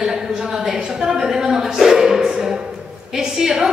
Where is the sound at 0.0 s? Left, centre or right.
Centre.